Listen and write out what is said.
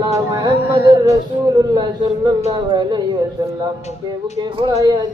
মুহাম্মাদুর রাসূলুল্লাহ সাল্লাল্লাহু আলাইহি ওয়াসাল্লাম মুখে মুখে পড়াইয়া।